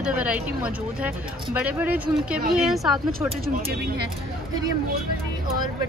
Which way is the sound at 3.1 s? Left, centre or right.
Right.